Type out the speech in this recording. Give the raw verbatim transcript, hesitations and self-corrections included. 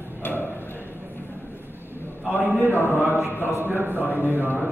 Տարիներ առաջ, տասնյակ տարիներ առաջ։